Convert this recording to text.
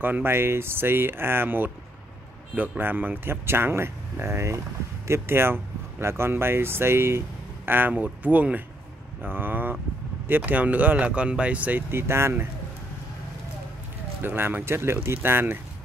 Con bay CA1 được làm bằng thép trắng này. Đấy. Tiếp theo là con bay CA1 vuông này. Đó. Tiếp theo nữa là con bay xây titan này, được làm bằng chất liệu titan này.